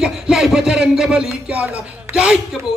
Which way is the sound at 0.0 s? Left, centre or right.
Centre.